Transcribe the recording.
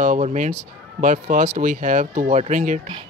Our mints, but first we have to watering it.